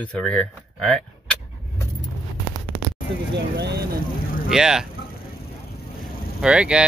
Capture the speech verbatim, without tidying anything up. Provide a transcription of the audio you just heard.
Booth over here. All right. It was gonna rain and Yeah. All right, guys.